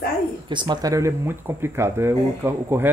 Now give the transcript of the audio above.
Aí. Porque esse material ele é muito complicado. O correto.